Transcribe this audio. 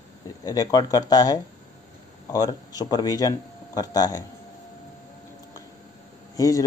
Record करता है और सुपरविजन करता है। His.